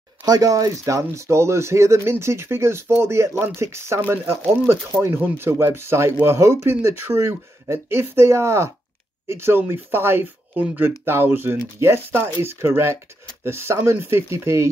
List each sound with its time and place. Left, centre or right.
0.2 s speech: right